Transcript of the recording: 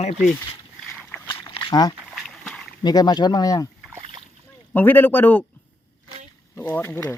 FC ฮะ มีใครมาช้อนบ้างหรือยัง บังฟิศได้ลูกปลาดุก ลูกอ๊อดบังฟิศเหรอ